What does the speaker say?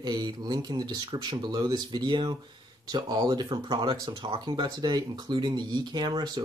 A link in the description below this video to all the different products I'm talking about today, including the Yii camera. So